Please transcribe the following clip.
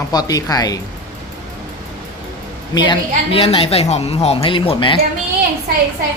น้องปอตีไข่ มีอันไหนใส่หอมหอมให้รีโมทไหม เดี๋ยวมีใส่